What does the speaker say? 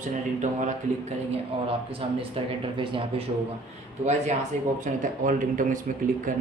Option है ringtone वाला, click करेंगे और आपके सामने इस तरह का इंटरफेस यहाँ पे शो होगा। तो गाइस यहाँ से एक ऑप्शन आता है ऑल रिंगटोन, इसमें क्लिक करना।